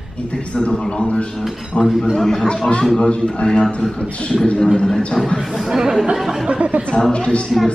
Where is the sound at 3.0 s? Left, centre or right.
Left.